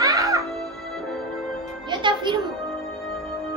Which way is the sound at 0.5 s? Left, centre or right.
Centre.